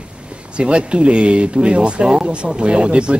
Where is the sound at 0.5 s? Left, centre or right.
Right.